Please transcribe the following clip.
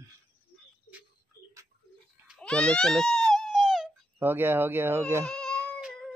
चलो चलो, हो गया हो गया हो गया।